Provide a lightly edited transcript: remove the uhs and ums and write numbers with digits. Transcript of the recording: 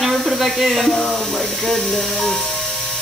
Never put it back in. Oh my goodness.